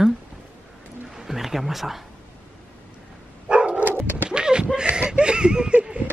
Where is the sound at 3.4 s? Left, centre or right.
Right.